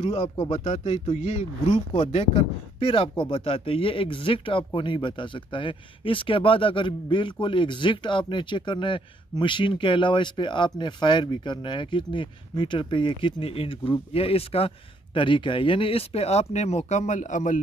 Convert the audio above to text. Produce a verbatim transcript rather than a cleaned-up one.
आपको बताते हैं तो ये ग्रूव को देखकर फिर आपको बताते हैं, ये एग्जैक्ट आपको नहीं बता सकता है। इसके बाद अगर बिल्कुल एग्जैक्ट आपने चेक करना है, मशीन के अलावा इस पर आपने फायर भी करना है, कितनी मीटर पे ये कितनी इंच ग्रूव, ये इसका तरीका है। यानी इस पे आपने मुकम्मल अमल।